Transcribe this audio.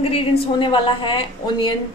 Ingredients होने वाला है ओनियन।